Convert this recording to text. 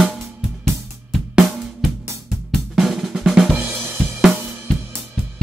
(no speech)